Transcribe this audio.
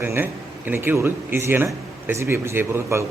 இன்றைக்கி ஒரு ஈஸியான ரெசிபி எப்படி செய்ய போகிறதுன்னு பார்க்க.